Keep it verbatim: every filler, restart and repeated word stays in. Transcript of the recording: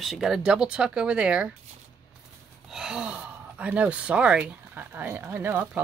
She got a double tuck over there. Oh, I know, sorry. I, I, I know, I probably